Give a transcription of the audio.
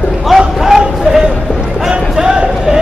Oh, come to him and turn to him.